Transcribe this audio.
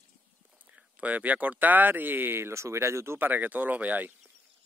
Pues voy a cortar y lo subiré a YouTube para que todos los veáis.